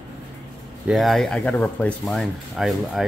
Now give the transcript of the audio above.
Yeah, I got to replace mine. I